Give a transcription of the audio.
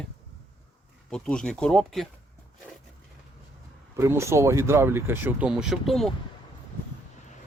Потужні коробки. Примусова гідравліка що в тому, що в тому.